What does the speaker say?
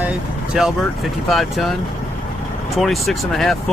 Talbert 55 ton, 26.5 foot.